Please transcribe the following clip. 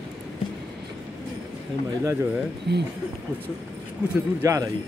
ये महिला जो है कुछ कुछ दूर जा रही है।